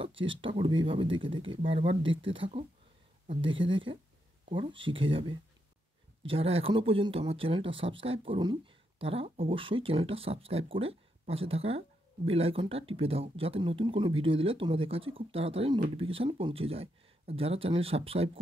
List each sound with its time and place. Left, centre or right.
0.2 s speech: right